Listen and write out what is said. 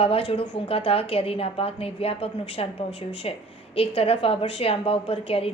વાવાઝોડું ફૂંકાતા કેરીના પાકને વ્યાપક નુકસાન પહોંચ્યું છે. એક તરફ આ વર્ષે આંબા ઉપર કેરી.